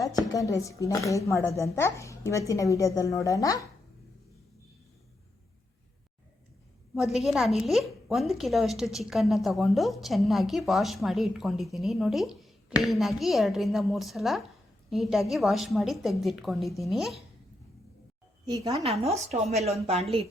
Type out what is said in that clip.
Chicken ರೆಸಿಪಿನ ಹೇಗೆ ಮಾಡೋದಂತ ಇವತ್ತಿನ ವಿಡಿಯೋದಲ್ಲಿ ನೋಡೋಣ. ಮೊದಲಿಗೆ ನಾನಿಲ್ಲಿ 1 ಕಿಲೋ ಅಷ್ಟು ಚಿಕನ್ನ ತಗೊಂಡು ಚೆನ್ನಾಗಿ ವಾಶ್ ಮಾಡಿ ಇಟ್ಕೊಂಡಿದ್ದೀನಿ. ನೋಡಿ, ಕ್ಲೀನಾಗಿ 2ರಿಂದ 3 ಸಲ ನೀಟಾಗಿ ವಾಶ್ ಮಾಡಿ ತೆಗೆದಿಟ್ಕೊಂಡಿದ್ದೀನಿ. ಈಗ ನಾನು ಸ್ಟವ್ ಮೇಲೆ ಒಂದು ಬಾಣಲಿ.